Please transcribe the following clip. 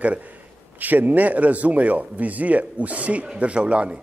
Ker če ne razumejo vizije vsi državljani.